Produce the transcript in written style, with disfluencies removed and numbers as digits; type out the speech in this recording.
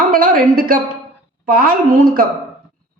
மாம்பழம் 2 கப், பால் 3 கப்.